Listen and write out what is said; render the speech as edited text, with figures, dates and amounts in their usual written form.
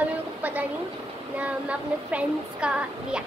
मेरे को पता नहीं ना, मैं अपने फ्रेंड्स का।